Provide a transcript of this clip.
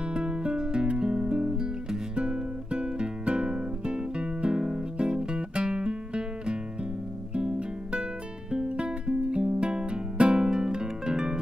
(no speech)